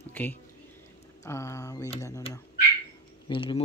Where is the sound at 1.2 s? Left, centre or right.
Centre.